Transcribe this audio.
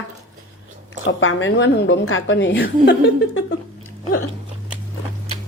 เขาปากแม่นวลหงดมค่ะก็นี่